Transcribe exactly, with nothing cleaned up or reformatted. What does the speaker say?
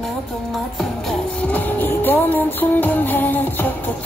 너도 마찬가지. 이거면 충분해.